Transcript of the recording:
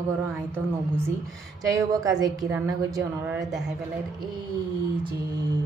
গরো, আঁই তো ন বুঝি। যাই হোক, আজ কি রান্না গইজ্জি অনরারে দেহাই ফেলাইর। এই যে।